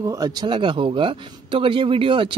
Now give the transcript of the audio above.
अच्छा लगा होगा। तो अगर ये वीडियो अच्छा